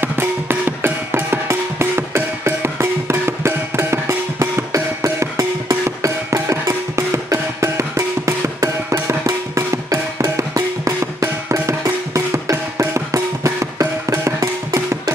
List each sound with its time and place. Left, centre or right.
0.0 s music: right